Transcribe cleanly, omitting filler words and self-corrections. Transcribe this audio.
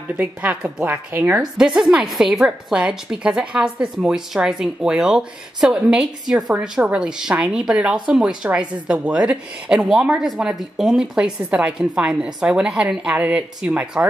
A big pack of black hangers. This is my favorite Pledge because it has this moisturizing oil. So it makes your furniture really shiny, but it also moisturizes the wood. And Walmart is one of the only places that I can find this. So I went ahead and added it to my cart.